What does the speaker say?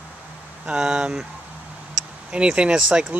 Anything that's like